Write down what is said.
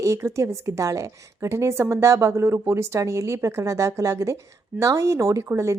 ಈ ಕೃತ್ಯವೆಸಗಿದ್ದಾಳೆ. ಘಟನೆ ಸಂಬಂಧ ಬಾಗಲೂರು ಪೊಲೀಸ್ ಠಾಣೆಯಲ್ಲಿ ಪ್ರಕರಣ ದಾಖಲಾಗಿದೆ. ನಾಯಿ ನೋಡಿಕೊಳ್ಳಲೆಂದು.